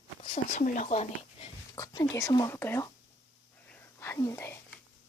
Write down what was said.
막상 숨으려고 하니 커튼 뒤에 숨어볼까요? 아닌데.